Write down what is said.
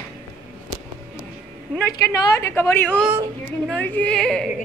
No, es que no, de. No.